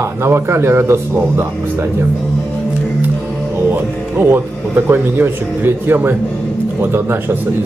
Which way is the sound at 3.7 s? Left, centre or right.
Right.